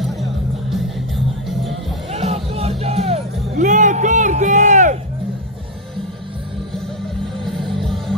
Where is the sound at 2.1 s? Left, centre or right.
Right.